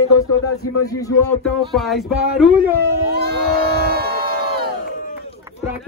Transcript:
Gostou das rimas de João, então faz barulho! Pra